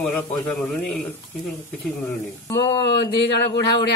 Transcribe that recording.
ମୋର ପଇସା ମିଳୁନି, କିଛି ମିଳୁନି। ମୁଁ 2 ଜଣ ବୁଢ଼ା ବୁଢ଼ୀ।